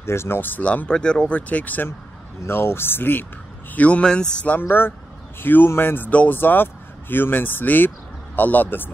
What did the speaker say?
There's no slumber that overtakes Him, no sleep. Humans slumber, humans doze off, humans sleep. Allah does not.